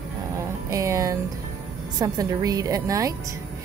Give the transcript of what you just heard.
And something to read at night.